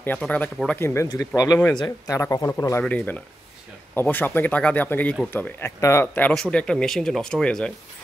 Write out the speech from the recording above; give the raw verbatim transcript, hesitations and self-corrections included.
আপনি এত টাকা দিয়ে একটা প্রোডাক্ট কিনবেন, যদি প্রবলেম হয়ে যায় তারা কখনো কোনো লাইবিলিটি নেবে না। অবশ্য আপনাকে টাকা দিয়ে আপনাকে কী করতে হবে। একটা তেরোশো একটা মেশিন যে নষ্ট হয়ে যায়।